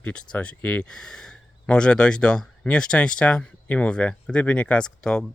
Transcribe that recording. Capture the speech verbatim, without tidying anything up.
Czy coś i może dojść do nieszczęścia. I mówię, gdyby nie kask, to